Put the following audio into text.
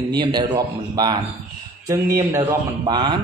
នាមដែលរាប់មិនបាន។ អញ្ចឹងនាមដែលរាប់មិនបាន។